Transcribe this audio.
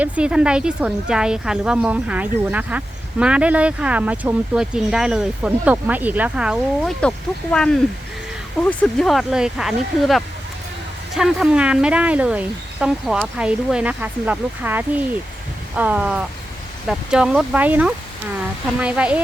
FC ท่านใดที่สนใจค่ะ หรือว่ามองหาอยู่นะคะ มาได้เลยค่ะ มาชมตัวจริงได้เลย ฝนตกมาอีกแล้วค่ะ โอ้ยตกทุกวัน โอ้ยสุดยอดเลยค่ะ อันนี้คือแบบ ช่างทำงานไม่ได้เลย ต้องขออภัยด้วยนะคะสำหรับลูกค้าที่ แบบจองรถไว้เนาะ ทำไมว่าเอ๊ะ